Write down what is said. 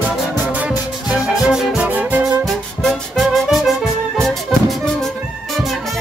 (no speech)